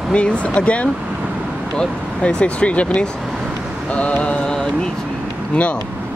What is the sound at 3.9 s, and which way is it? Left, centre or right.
Mantra, left.